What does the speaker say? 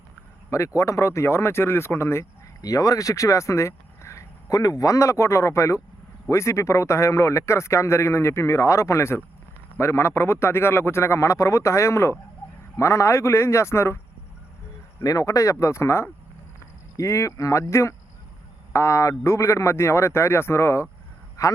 మరి కూటమి ప్రభుత్వం ఎవరి మీద చర్యలు తీసుకుంటుంది? ఎవరికి శిక్ష వేస్తుంది? కొన్ని వందల కోట్ల రూపాయలు వైసీపీ ప్రభుత్వ హయాంలో లిక్కర్ స్కామ్ జరిగిందని చెప్పి మీరు ఆరోపణలు వేశారు. మరి మన ప్రభుత్వ అధికారులకు వచ్చినాక మన ప్రభుత్వ హయాంలో మన నాయకులు ఏం చేస్తున్నారు? నేను ఒకటే చెప్పదలుచుకున్నా, ఈ మద్యం, ఆ డూప్లికేట్ మద్యం ఎవరైతే తయారు చేస్తున్నారో.